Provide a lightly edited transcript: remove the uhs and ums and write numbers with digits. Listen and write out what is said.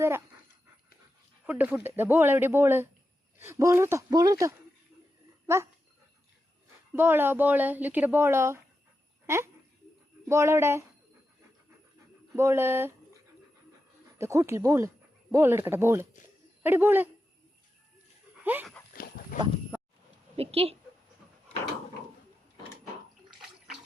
തരാം. Food food. The ball എവിടെ? Ball ball എടുത്തോ, ബോൾ എടുത്തോ, വാ. ബോളോ ബോള് ലുക്കിയുടെ ബോളോ? ബോളെവിടെ? ബോള് കൂട്ടിൽ ബോള് ബോൾ എടുക്കട്ടെ. ബോള് എടി ബോള്. ഏ വാ വിക്കി.